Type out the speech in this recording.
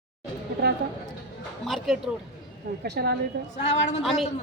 कुठं राहता? Market road. कशाला आले इथं? आम्ही.